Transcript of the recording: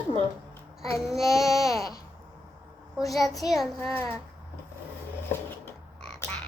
Mı? Anne. Uzatıyorsun ha.